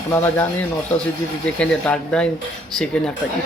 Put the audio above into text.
আপনারা জানেন নওশাদ সিদ্দিকী যেখানে ডাক দেয় সেখানে একটা।